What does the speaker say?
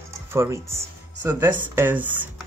for it. So this is